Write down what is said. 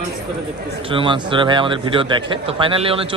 2 months ধরে ভাই আমাদের ভিডিও দেখে। তো ফাইনালি উনি।